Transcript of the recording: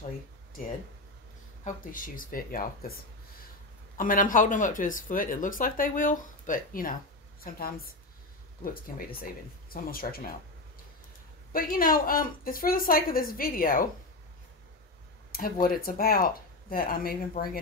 Did. Hope these shoes fit, y'all, because I mean, I'm holding them up to his foot. It looks like they will, but you know, sometimes looks can be deceiving. So I'm gonna stretch them out. But you know, it's for the sake of this video of what it's about that I'm even bringing.